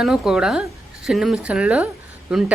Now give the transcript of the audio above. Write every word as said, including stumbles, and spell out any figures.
కూడా చిన్న మిషన్లో ఉంటాయి.